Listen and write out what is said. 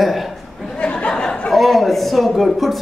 Oh, it's so good. Put